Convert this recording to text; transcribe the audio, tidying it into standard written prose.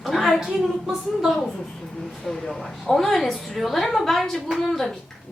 Ama erkeğin unutmasının daha uzun sürdüğünü söylüyorlar. Onu öne sürüyorlar ama bence bunun da bir